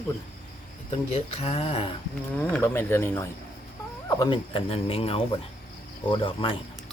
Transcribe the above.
ต้องเยอะค่ะ บ่แม่นเรือหน่อยๆ บ่แม่นอันนั้นแมงเงาบ่นะ โอ้ ดอกไม้